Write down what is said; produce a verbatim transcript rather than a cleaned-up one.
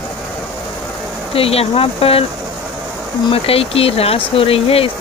तो यहाँ पर मकई की रास हो रही है। इस।